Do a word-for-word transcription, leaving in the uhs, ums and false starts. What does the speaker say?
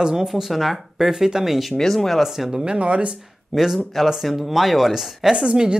Elas vão funcionar perfeitamente, mesmo elas sendo menores, mesmo elas sendo maiores. Essas medidas